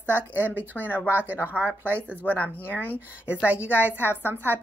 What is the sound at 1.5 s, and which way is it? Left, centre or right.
Speech, left.